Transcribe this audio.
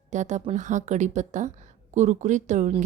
त्यात आपण हा कढीपत्ता कुरकुरीत तळून.